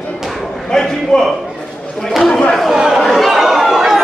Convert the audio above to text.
Make it work.